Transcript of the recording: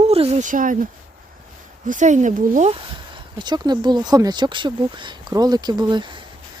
Кури, звичайно. Гусей не було, качок не було, хом'ячок ще був, кролики були.